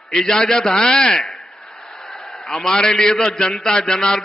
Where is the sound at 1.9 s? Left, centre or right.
Centre.